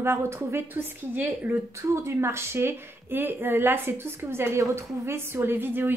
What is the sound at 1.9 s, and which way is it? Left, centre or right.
A woman's voice, right.